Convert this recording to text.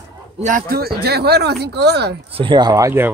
Ya fueron a $5. Sí, vaya.